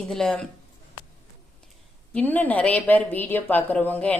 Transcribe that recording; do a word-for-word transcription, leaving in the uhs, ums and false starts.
இதில் இன்னும் நிறைய பேர் வீடியோ பார்க்குறவங்க.